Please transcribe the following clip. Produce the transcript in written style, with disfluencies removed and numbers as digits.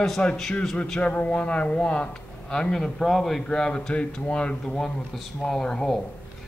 Guess I choose whichever one I want. I'm going to probably gravitate toward the one with the smaller hole.